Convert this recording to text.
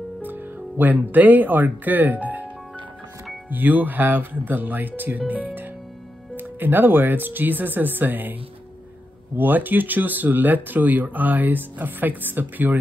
When they are good, you have the light you need. In other words, Jesus is saying, what you choose to let through your eyes affects the purity.